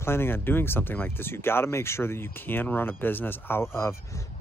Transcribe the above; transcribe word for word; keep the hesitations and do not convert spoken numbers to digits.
Planning on doing something like this, you gotta make sure that you can run a business out of